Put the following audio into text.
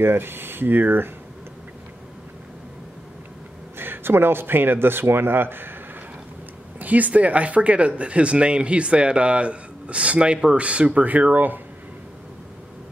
Got here. Someone else painted this one. He's that, I forget his name. He's that sniper superhero.